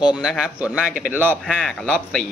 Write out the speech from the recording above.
คมนะครับ ส่วนมากจะเป็นรอบ 5 กับรอบ